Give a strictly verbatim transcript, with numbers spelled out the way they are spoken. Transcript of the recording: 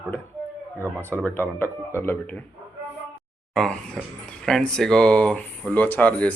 ఇప్పుడే ఇక మసాలా పెట్టాలంటే కుక్కర్లో పెట్టి. ఫ్రెండ్స్, ఇగో ఉలవచారు చేసి.